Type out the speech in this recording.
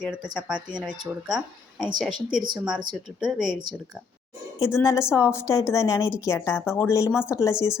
എടുത്ത ചപ്പാത്തി ഇങ്ങനെ വെച്ച് കൊടുക്കുക. അതിന് ശേഷം തിരിച്ചും മറിച്ചിട്ടിട്ട് വേവിച്ചെടുക്കുക. ഇത് നല്ല സോഫ്റ്റായിട്ട് തന്നെയാണ് ഇരിക്കുക കേട്ടോ. അപ്പോൾ ഉള്ളിൽ മൊസറല്ല ചീസ്.